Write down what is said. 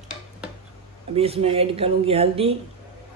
अभी इसमें ऐड करूँगी हल्दी।